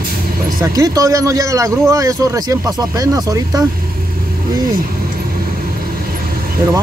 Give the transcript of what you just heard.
Pues aquí todavía no llega la grúa, eso recién pasó apenas ahorita. Pero vamos.